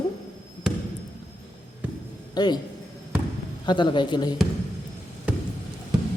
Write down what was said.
ए, हाताला काय केलं हे?